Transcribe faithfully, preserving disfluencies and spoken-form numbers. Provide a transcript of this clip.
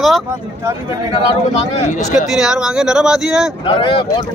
इसके तीन हजार मांगे। नरम आदि है।